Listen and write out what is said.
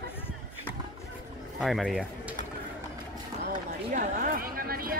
Ay, María. Vamos, María, va. Venga, María.